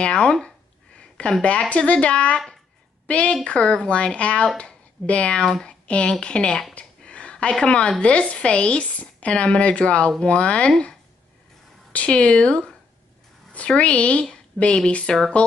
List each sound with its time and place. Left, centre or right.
0.0 s speech: centre
0.9 s a sound: centre
1.7 s a woman's voice: left
5.4 s speech: centre
6.7 s a sound: left
8.0 s speech: left
11.9 s speech: left